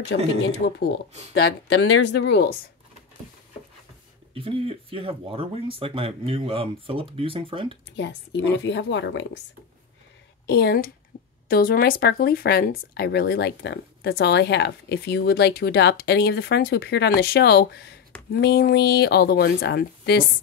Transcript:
Jumping into a pool. Then there's the rules. Even if you have water wings, like my new Philip abusing friend? Yes, even if you have water wings. And those were my sparkly friends. I really liked them. That's all I have. If you would like to adopt any of the friends who appeared on the show, mainly all the ones on this.